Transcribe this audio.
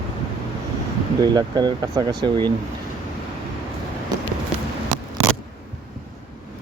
2 লাখের কাছাকাছি উইন।